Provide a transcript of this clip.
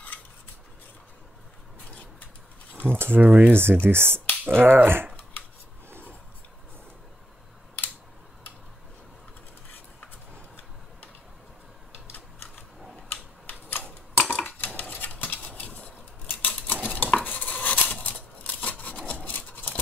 Not very easy this.